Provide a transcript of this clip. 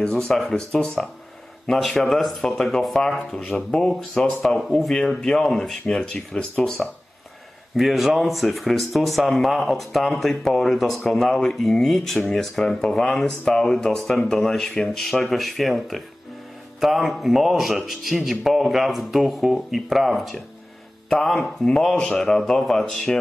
Jezusa Chrystusa na świadectwo tego faktu, że Bóg został uwielbiony w śmierci Chrystusa. Wierzący w Chrystusa ma od tamtej pory doskonały i niczym nieskrępowany stały dostęp do Najświętszego Świętych. Tam może czcić Boga w duchu i prawdzie. Tam może radować się